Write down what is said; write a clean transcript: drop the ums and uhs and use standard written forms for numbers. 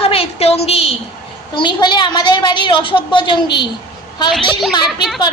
হবে টঙ্গি। তুমি হলে আমাদের বাড়ির অসভ্য জঙ্গি। হয়দিন মারপিট করো।